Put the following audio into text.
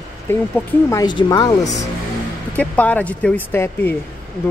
Tem um pouquinho mais de malas, porque para de ter o step.